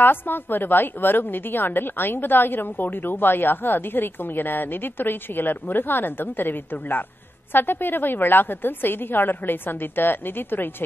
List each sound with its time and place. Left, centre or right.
0.0 s a woman's voice: left